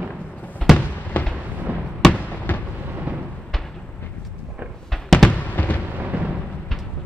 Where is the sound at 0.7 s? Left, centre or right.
Centre.